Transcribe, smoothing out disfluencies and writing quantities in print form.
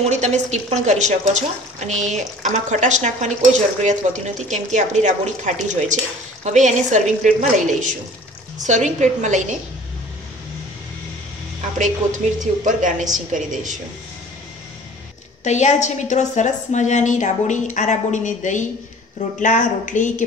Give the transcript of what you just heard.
ડુંગળી તમે સ્કીપ પણ કરી શકો છો અને આમાં ખટાશ નાખવાની કોઈ જરૂરિયાત હોતી નથી, કેમ કે આપણી રાબોડી ખાટી જ હોય છે. હવે એને સર્વિંગ પ્લેટમાં લઈ લઈશું. સર્વિંગ પ્લેટમાં લઈને આપણે કોથમીરથી ઉપર ગાર્નિશિંગ કરી દઈશું. તૈયાર છે મિત્રો સરસ મજાની રાબોડી. આ રાબોડીને દહીં, રોટલા, રોટલી કે